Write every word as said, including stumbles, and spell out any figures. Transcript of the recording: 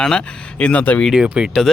ആണ് ഇന്നത്തെ വീഡിയോ ഇപ്പോൾ ഇട്ടത്.